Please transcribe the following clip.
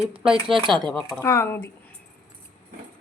ഈ പ്ലേറ്റിൽ വെച്ചാൽ മതിയോ പപ്പടം? ആ, മതി.